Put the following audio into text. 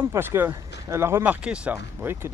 Parce qu'elle a remarqué ça. Vous voyez que